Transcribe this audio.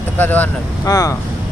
కదా అన్నాడు.